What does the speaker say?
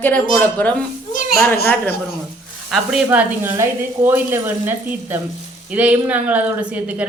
சர்க்கரை போட போகிறோம். வர காட்டுறேன் பாருங்க. அப்படியே பார்த்தீங்கன்னா இது கோயிலில் வேணுன தீர்த்தம். இதையும் நாங்கள் அதோட சேர்த்து.